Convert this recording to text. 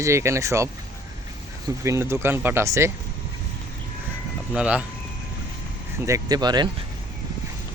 যে এখানে সব বিভিন্ন দোকানপাট আছে, আপনারা দেখতে পারেন।